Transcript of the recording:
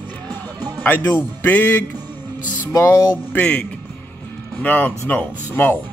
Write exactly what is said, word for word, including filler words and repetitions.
I do big, small, big. No, no, small.